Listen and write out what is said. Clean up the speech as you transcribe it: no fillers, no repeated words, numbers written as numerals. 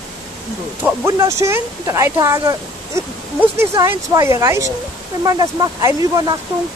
Wunderschön, 3 Tage muss nicht sein, 2 reichen, wenn man das macht, eine Übernachtung.